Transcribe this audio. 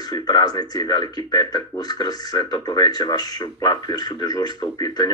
Su i praznici, Veliki petak, Uskrs, sve to poveća vašu platu jer su dežurstva u pitanju.